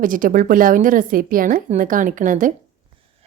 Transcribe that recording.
Vegetable പുലാവിന്റെ റെസിപ്പിയാണ് ഇന്ന് കാണിക്കുന്നത്.